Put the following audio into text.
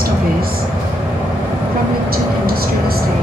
Stop is Cramlington Industrial Estate.